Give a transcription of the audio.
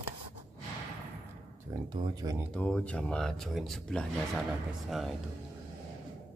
Join itu, join itu, sama join sebelahnya sana guys. Nah itu.